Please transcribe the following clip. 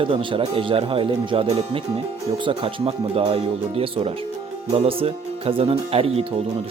Danışarak ejderha ile mücadele etmek mi yoksa kaçmak mı daha iyi olur diye sorar. Lalası Kazan'ın er yiğit olduğunu.